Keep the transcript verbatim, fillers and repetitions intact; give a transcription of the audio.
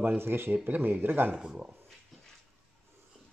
බනිස් එකේ ෂේප් එක මේ විදිහට ගන්න පුළුවන්.